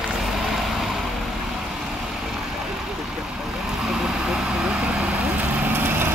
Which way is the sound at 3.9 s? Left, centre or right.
Centre.